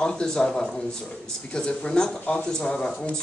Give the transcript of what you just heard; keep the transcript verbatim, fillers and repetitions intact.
Authors of our own stories, because if we're not the authors of our own